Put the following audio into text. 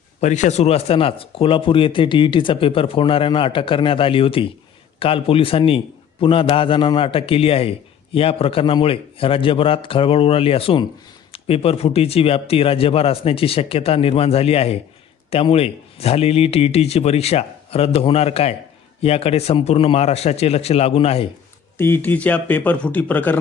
परीक्षा सुरू असतानाच कोल्हापूर येथे टीईटीचा पेपर फोडणाऱ्यांना अटक करण्यात आली होती. काल पोलिसांनी पुन्हा 10 जणांना अटक केली आहे. या प्रकरणामुळे राज्यभरात खळबळ उडाली असून पेपरफुटीची व्याप्ती राज्यभर असण्याची शक्यता निर्माण झाली आहे. त्यामुळे झालेली टीईटीची परीक्षा रद्द होणार काय, याकडे संपूर्ण महाराष्ट्राचे लक्ष लागून आहे. टीईटीच्या पेपरफुटी प्रकरणात.